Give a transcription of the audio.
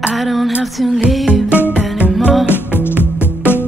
I don't have to live anymore.